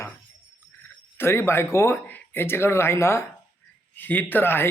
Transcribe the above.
तरी बायको याच्याकडे राहीना, ही तर आहे.